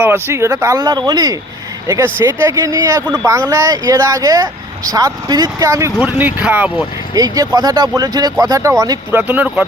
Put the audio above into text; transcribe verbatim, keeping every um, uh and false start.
এটা তো আল্লাহর ওলি। একে সেটাকে নিয়ে এখন বাংলায় এর আগে সাত পীড়িতকে আমি ঘূর্ণি খাওয়াবো, এই যে কথাটা বলেছিল, এই কথাটা অনেক পুরাতনের কথা।